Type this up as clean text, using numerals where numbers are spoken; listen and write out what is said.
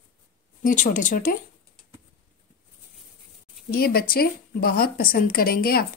ये छोटे छोटे, ये बच्चे बहुत पसंद करेंगे। आप।